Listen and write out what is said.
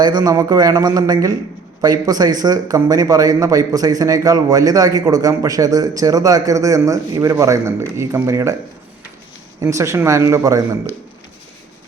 അതായത് നമുക്ക് വേണമെന്നുണ്ടെങ്കിൽ pipe size company പറയുന്ന പൈപ്പ് സൈസിനേക്കാൾ വലുതാക്കി കൊടുക്കാം, പക്ഷേ അത് ചെറുതാക്കരുത് എന്ന് ഇവർ പറയുന്നുണ്ട്. ഈ കമ്പനിയുടെ ഇൻസ്ട്രക്ഷൻ മാനുവൽ പറയുന്നുണ്ട്.